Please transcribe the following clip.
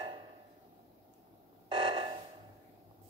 (no speech)